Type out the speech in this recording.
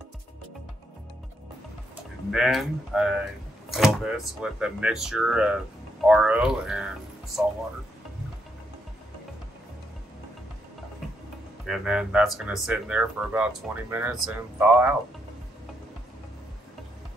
And then I fill this with a mixture of RO and salt water. And then that's going to sit in there for about 20 minutes and thaw out.